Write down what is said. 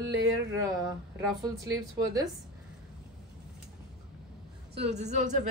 Layer ruffle sleeves for this. So this is also.